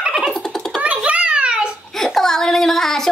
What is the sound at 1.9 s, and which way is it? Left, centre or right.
Child singing, centre.